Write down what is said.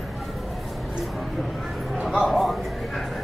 I'm not long.